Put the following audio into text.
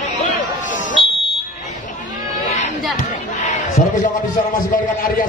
Servis lakukan di sana masih dengan Arya.